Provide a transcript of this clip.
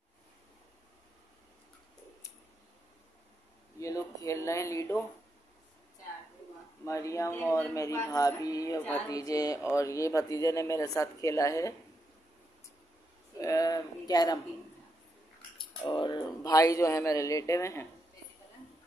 ये लोग खेल रहे हैं लीडो, मरियम और मेरी भाभी और भतीजे, और ये भतीजे ने मेरे साथ खेला है कैरम, और भाई जो है मेरे लेटे हुए हैं।